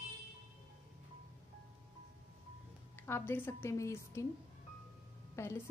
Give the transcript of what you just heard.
आप देख सकते हैं मेरी स्किन पहले से।